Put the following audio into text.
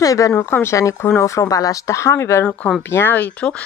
ما يبانوا لكمش، يعني يكونوا في l'emballage تاعهم يبانوا لكم bien et tout.